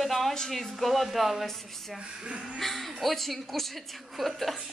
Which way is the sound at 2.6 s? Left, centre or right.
Centre.